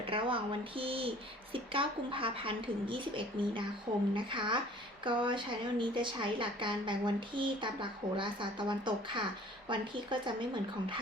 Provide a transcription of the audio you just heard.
ระหว่างวันที่ 19 กุมภาพันธ์ถึง 21 มีนาคมนะคะ ก็channel นี้จะใช้หลักการแบ่งวันที่ตามหลักโหราศาสตร์ตะวันตกค่ะ วันที่ก็จะไม่เหมือนของไทย